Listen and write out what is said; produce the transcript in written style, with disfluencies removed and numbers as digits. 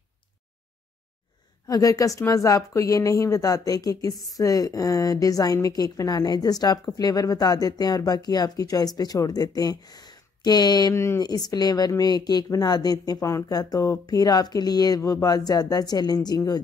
अगर कस्टमर्स आपको ये नहीं बताते कि किस डिज़ाइन में केक बनाना है, जस्ट आपको फ्लेवर बता देते हैं और बाकी आपकी चॉइस पे छोड़ देते हैं कि इस फ्लेवर में केक बना दें इतने पाउंड का, तो फिर आपके लिए वो बात ज़्यादा चैलेंजिंग हो।